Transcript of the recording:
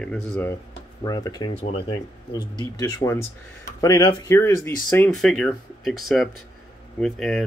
And this is a Wrath of Kings one, I think. Those deep dish ones. Funny enough, here is the same figure, except with an